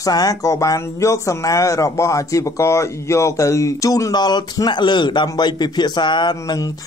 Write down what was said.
សារក៏បានយកសំណើរបស់អាជីវករយកទៅជូនដល់ថ្នាក់លើដើម្បីពិភាក្សានិង